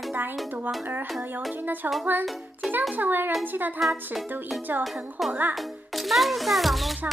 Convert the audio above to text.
答应赌王儿何猷君的求婚，即将成为人妻的她，尺度依旧很火辣。18日在网络上。